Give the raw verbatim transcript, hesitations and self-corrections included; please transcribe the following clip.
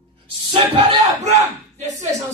Séparer Abraham de ses.